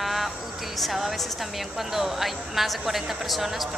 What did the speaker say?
Utilizado a veces también cuando hay más de 40 personas.